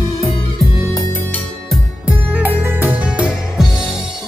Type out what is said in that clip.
(no speech)